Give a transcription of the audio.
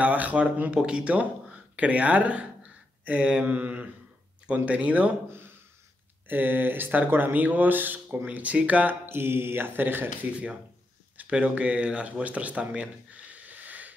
Bajar un poquito, crear contenido, estar con amigos, con mi chica y hacer ejercicio. Espero que las vuestras también.